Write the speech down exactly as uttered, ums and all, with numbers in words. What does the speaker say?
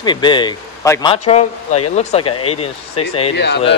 Be big. Like my truck, like it looks like an eight inch, six, eight inch yeah, lift.